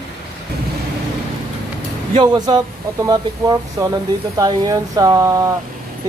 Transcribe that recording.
Yo, what's up? Automatic Work. So, nandito tayo ngayon sa